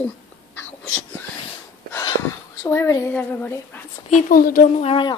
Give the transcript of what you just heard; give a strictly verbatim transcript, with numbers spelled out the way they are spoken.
House. So where it is, everybody. Right, for people that don't know where I